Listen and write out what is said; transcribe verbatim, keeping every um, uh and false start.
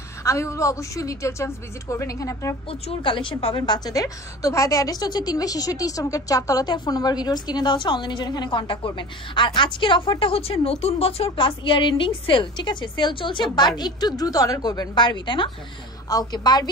আমি বলবো অবশ্যই little champs visit করবেন, এখানে আপনারা প্রচুর কালেকশন পাবেন বাচ্চাদের। তো ভাইদের অ্যাড্রেসটা হচ্ছে তিন বাই ছেষট্টি ইস্টার্ন মার্কেট চারতলাতে, আর ফোন নাম্বার ভিডিওর স্ক্রিনে দেওয়া হচ্ছে, অনলাইনের জন্য এখানে কন্ট্যাক্ট করবেন। আর আজকের অফারটা হচ্ছে নতুন বছর plus year ending sell, ঠিক আছে? সেল চলছে, বাট একটু দ্রুত অর্ডার করবেন। বারবি, তাই না? ওকে, বারবি।